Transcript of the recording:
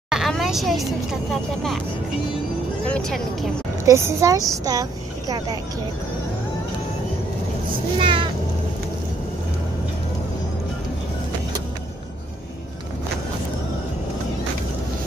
I'm going to show you some stuff at the back. Let me turn the camera. This is our stuff we got back here. Snap.